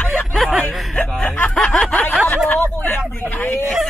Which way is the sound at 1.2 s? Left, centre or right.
Left.